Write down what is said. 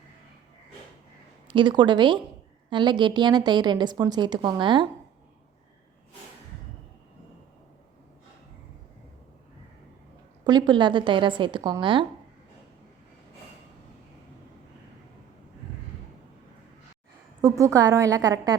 இது கூடவே நல்ல கெட்டியான தயிர் 2 ஸ்பூன் சேர்த்துக்கோங்க. புளிப்பு இல்லாத தயிராக சேர்த்துக்கோங்க. உப்பு காரம் எல்லாம் கரெக்டாக.